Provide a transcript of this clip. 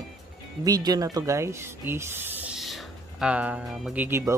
Video na to guys is magi-give.